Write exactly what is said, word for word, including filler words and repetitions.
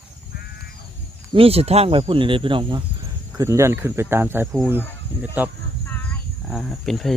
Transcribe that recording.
มีเส้นทางไปพุ่นนี่เลยพี่น้องเนาะ ขึ้นเดินขึ้นไปตามสายภูอยู่นี่ก็ตอบ อ่าเป็นพ